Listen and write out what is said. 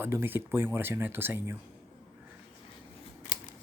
Dumikit po yung orasyon na ito sa inyo.